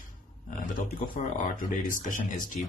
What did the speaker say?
The topic of our today discussion is